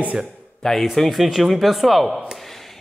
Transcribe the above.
Tá, esse é o infinitivo impessoal.